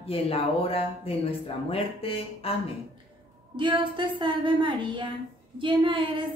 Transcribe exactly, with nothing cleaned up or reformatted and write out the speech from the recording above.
y en la hora de nuestra muerte. Amén. Dios te salve María, llena eres